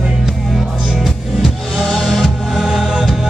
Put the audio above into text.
Watch me.